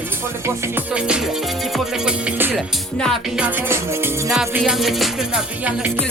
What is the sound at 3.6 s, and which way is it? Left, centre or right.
Music, right.